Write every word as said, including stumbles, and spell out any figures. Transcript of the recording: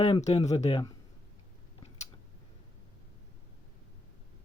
Т Н В Д.